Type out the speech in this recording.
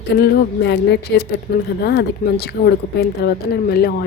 చికెన్లో మ్యాగ్నేట్ చేసి పెట్టుకున్నాను కదా, అది మంచిగా ఉడికిపోయిన తర్వాత నేను మళ్ళీ.